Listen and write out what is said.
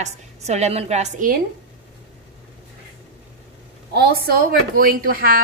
So lemongrass in. Also, we're going to have